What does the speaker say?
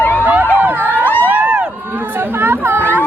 ไม่รู้สิว่ามันเล่นกับไฟอยู่